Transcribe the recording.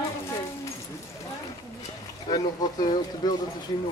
En nog wat op de beelden te zien?